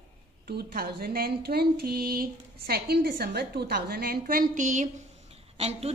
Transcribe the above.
2020, 2nd December 2020. And